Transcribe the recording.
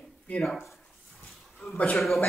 You know, but you'll go back.